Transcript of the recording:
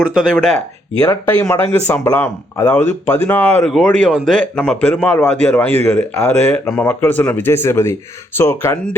கொடுத்ததை விட இரட்டை மடங்கு சம்பளம், அதாவது 16 கோடியை வந்து நம்ம பெருமாள் வாத்தியார் வாங்கியிருக்காரு. யாரு? நம்ம மக்கள் செல்வன் விஜய் சேதுபதி. ஸோ.